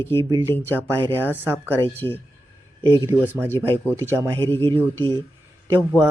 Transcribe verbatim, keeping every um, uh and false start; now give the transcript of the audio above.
की बिल्डिंगच्या पायऱ्या साफ करायची. एक दिवस माझी बायको तिच्या माहेरी गेली होती, तेव्हा.